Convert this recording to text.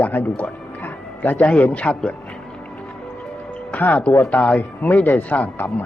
อย่างให้ดูก่อน ค่ะ แล้วจะให้เห็นชัดด้วย ฆ่าตัวตายไม่ได้สร้างกรรมใหม่